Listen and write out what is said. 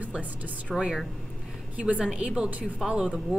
Ruthless destroyer. He was unable to follow the